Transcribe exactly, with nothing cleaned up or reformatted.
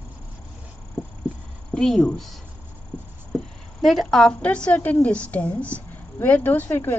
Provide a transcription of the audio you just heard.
Reuse. That after certain distance where those frequencies